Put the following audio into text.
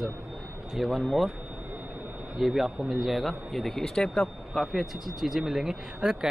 ये one more, ये भी आपको मिल जाएगा। ये देखिए इस टाइप का काफ़ी अच्छी अच्छी चीज़ें मिलेंगी। अच्छा।